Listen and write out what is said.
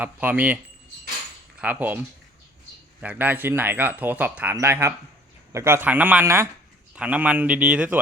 ครับพอมี ครับผม อยากได้ชิ้นไหนก็โทรสอบถามได้ครับ แล้วก็ถังน้ำมันนะ ถังน้ำมันดีๆสวยๆ